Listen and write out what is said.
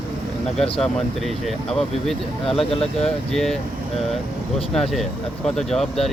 નગર સહમંત્રી છે, આવા વિવિધ અલગ અલગ જે ઘોષણા છે અથવા તો જવાબદારી.